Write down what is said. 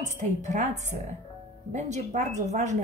Tej pracy będzie bardzo ważne.